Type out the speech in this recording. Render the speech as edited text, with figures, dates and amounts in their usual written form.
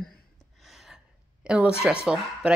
And a little stressful, but